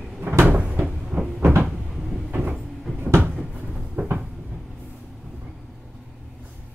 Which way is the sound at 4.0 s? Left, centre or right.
Right.